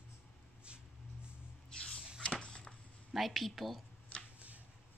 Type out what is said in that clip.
My people.